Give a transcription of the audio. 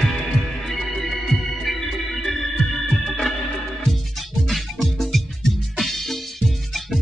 (no speech)